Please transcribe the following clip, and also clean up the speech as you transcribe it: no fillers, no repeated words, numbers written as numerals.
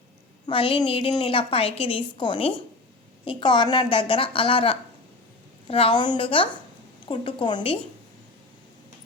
మళ్ళీ నీడిల్ని ఇలా పైకి తీసుకొని ఈ కార్నర్ దగ్గర అలా రౌండ్గా కుట్టుకోండి.